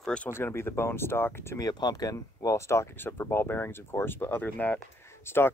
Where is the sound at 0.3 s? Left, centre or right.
Left.